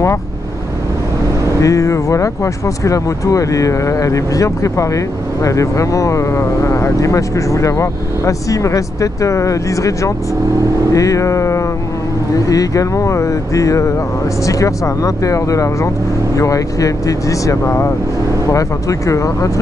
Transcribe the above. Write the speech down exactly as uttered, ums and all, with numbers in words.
Noir. Et euh, voilà quoi, je pense que la moto elle est, euh, elle est bien préparée, elle est vraiment euh, à l'image que je voulais avoir. Ah si, il me reste peut-être euh, liseré de jante et, euh, et également euh, des euh, stickers à l'intérieur de la jante. Il y aura écrit M T dix, Yamaha, bref un truc, un, un truc.